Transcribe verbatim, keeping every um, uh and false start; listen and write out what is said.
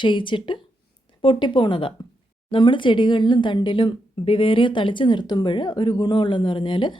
ക്ഷയിച്ചിട്ട് പൊട്ടിപ്പോണതാണ്. നമ്മൾ ചെടികളിലും തണ്ടിലും ബിവേറിയ തളിച്ച് നിർത്തുമ്പോൾ ഒരു ഗുണമുള്ളതെന്ന് പറഞ്ഞാൽ.